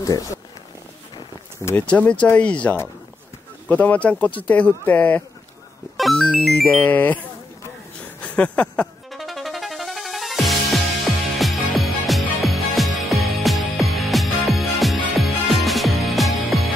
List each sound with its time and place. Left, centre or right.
0.0 s speech: left
1.6 s speech: left
1.9 s speech: centre
8.2 s a sound: centre
9.1 s music: centre